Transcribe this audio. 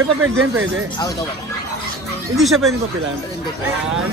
May papel din pwede. Ah, ito wala. Hindi siya pwede papilan. Hindi po.